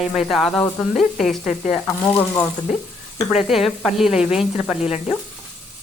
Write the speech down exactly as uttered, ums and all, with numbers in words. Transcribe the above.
Time అయితే ఆదా అవుతుంది, టేస్ట్ అయితే అమోఘంగా ఉంటుంది. ఇప్పుడైతే పల్లీలు, వేయించిన పల్లీలు అండి.